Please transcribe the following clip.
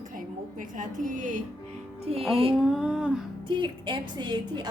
ไข่มุกไหมคะที่ อ๋อ ที่ FC ที่